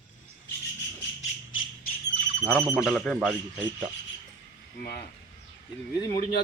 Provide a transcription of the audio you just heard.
நரம்பு மண்டலத்தையும் பாதிக்கும் சைட்டாக. ஆமாம், இது விதி முடிஞ்சா.